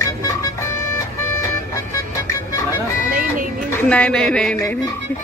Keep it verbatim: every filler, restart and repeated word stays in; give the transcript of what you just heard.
नहीं नहीं नहीं नहीं नहीं नहीं नहीं।